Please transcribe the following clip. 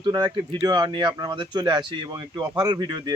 নতুন আর একটি ভিডিও নিয়ে আপনার মাঝে চলে আসি এবং একটি অফারের ভিডিও দিয়ে।